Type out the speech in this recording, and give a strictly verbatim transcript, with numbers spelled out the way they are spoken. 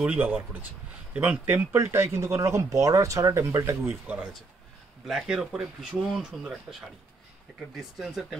জরি ব্যবহার করেছি এবং টেম্পলটায় কিন্তু কোনো রকম বর্ডার ছাড়া টেম্পলটাকে উইভ করা হয়েছে। ব্ল্যাকের ওপরে ভীষণ সুন্দর একটা শাড়ি, একটা ডিস্টেন্সের।